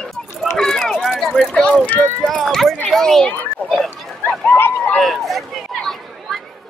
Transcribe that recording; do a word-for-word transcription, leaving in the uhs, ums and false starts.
Way to go, guys. Way to go. Good job. Way to go.